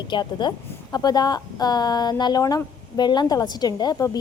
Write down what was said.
വെക്കാത്തത്. അപ്പോൾ ഇതാ നല്ലോണം വെള്ളം തിളച്ചിട്ടുണ്ട്. അപ്പോൾ